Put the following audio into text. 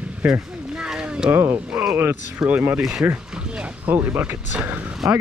Here. This is not really. Oh, whoa, it's really muddy here. Yeah. Holy buckets. I